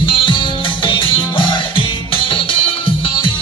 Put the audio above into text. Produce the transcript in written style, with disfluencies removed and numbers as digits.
(no speech)